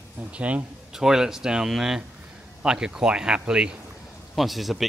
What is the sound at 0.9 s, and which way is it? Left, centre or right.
Speech, centre.